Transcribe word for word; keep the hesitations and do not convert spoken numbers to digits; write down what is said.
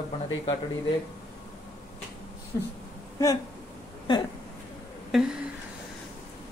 बन रही काटड़ी देख।